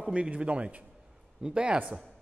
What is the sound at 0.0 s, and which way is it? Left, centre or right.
A man's voice, right.